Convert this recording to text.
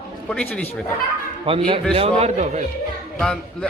Policzyliśmy to. Pan I wyszło- Leonardo, weź. Pan.